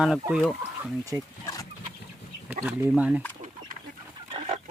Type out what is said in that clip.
Nagpuyo, ang check. May problema ni.